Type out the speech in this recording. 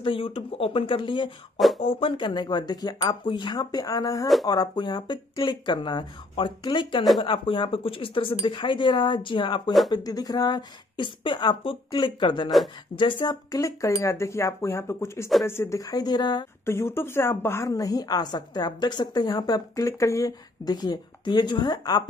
तो यूट्यूब को ओपन कर लिए और ओपन करने के बाद देखिए आपको यहाँ पे आना है और आपको यहाँ पे क्लिक करना है। और क्लिक करने के बाद आपको यहाँ पे कुछ इस तरह से दिखाई दे रहा है। जी हाँ, आपको यहाँ पे दिख रहा है, इस पे आपको क्लिक कर देना है। जैसे आप क्लिक करेंगे देखिए आपको यहाँ पे कुछ इस तरह से दिखाई दे रहा है। तो यूट्यूब से आप बाहर नहीं आ सकते। आप देख सकते हैं यहाँ पे आप क्लिक करिए, देखिए तो ये जो है आप।